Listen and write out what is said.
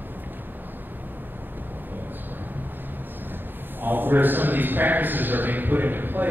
Where some of these practices are being put into place.